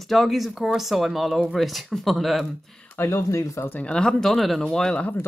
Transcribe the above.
Doggies, of course, so I'm all over it. But I love needle felting, and I haven't done it in a while. I haven't